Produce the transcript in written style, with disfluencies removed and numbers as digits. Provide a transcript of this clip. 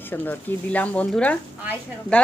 সুন্দর কি দিলাম বন্ধুরা।